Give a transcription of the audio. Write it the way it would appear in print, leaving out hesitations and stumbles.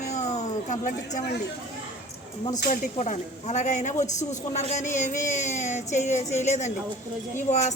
మేము కంప్లైంట్ ఇచ్చామండి మున్సిపాలిటీకి కూడా. అలాగైనా వచ్చి చూసుకున్నారు కానీ ఏమీ చేయలేదండి. ఈ వాసన.